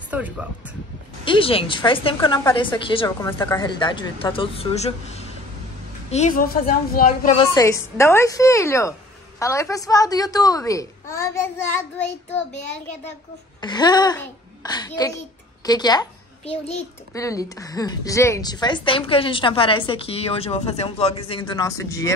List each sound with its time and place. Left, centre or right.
0.1 s a child's voice: centre
1.2 s a child's voice: centre
7.5 s a child's voice: centre